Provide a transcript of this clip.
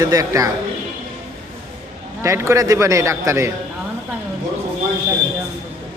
একটা টাইট করে দিবেন এই ডাক্তারে।